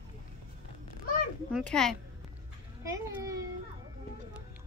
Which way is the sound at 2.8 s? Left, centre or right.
Centre.